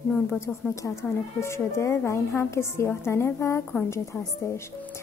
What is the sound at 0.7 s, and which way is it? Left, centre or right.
Speech, left.